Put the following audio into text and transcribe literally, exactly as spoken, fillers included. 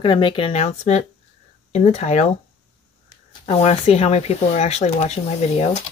Gonna make an announcement in the title. I wanna see how many people are actually watching my video.